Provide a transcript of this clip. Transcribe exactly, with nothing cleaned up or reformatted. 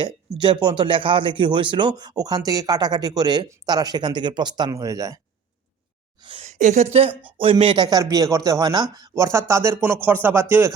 যে পর্যন্ত লেখালেখি হয়েছিল ওখান থেকে কাটাকাটি করে তারা সেখান থেকে প্রস্থান হয়ে যায়। এক্ষেত্রে ওই মেয়েটাকে আর বিয়ে করতে হয় না, অর্থাৎ তাদের কোনো খরচাপাতিও।